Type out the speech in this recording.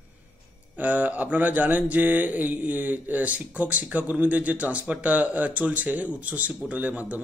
আপনারা জানেন যে এই শিক্ষক শিক্ষাকর্মীদের যে ট্রান্সফারটা চলছে উৎসশ্রী পোর্টালের মাধ্যমে।